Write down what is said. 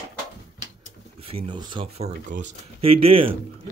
If he knows how far it goes. Hey, Dan.